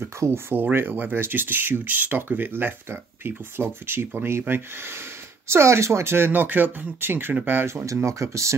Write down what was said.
A call for it, or whether there's just a huge stock of it left that people flog for cheap on eBay. So I just wanted to knock up, I'm tinkering about, I just wanted to knock up a